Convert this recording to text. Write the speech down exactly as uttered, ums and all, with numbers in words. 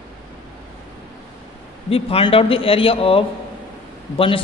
We find out the area of one.